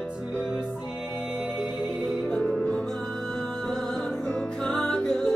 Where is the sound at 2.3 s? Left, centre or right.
Centre.